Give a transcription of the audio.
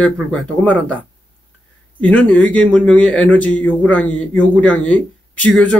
불과했다고 말한다. 이는 외계 문명의 에너지 요구량이 비교적